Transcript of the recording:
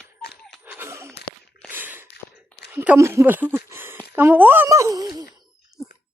Kamu ba? Kamu, oh, mo.